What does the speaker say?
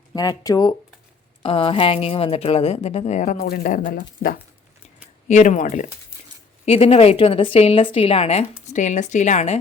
ഇങ്ങനെ 2 ഹാങ്ങിങ് വന്നിട്ടുള്ളത്. ഇതിന്റെ വേറെ ഒന്നുകൂടി ഉണ്ടായിരുന്നല്ലോ. ഇതാ ഈ ഒരു മോഡൽ. ഇതിന് റേറ്റ് വന്നിട്ട് സ്റ്റെയിൻലെസ് സ്റ്റീലാണ്.